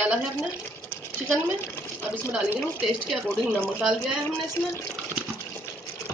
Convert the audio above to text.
डाला है अपने चिकन में। अब इसमें डालेंगे हम टेस्ट के अकॉर्डिंग नमक डाल दिया है हमने इसमें।